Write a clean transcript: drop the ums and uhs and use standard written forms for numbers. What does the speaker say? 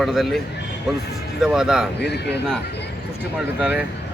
ಆವರಣದಲ್ಲಿ ಒಂದು ಸುಸಜ್ಜಿತವಾದ ವೇದಿಕೆಯನ್ನು ಸೃಷ್ಟಿ ಮಾಡಿದ್ದಾರೆ.